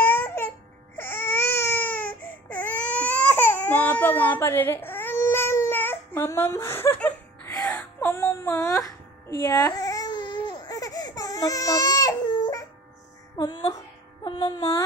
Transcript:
Mau apa, Dede? Mama, mama, mama, iya. Mama, mama, mama, mama.